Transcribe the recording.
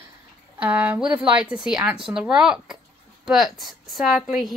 Would have liked to see Ants on the Rock, but sadly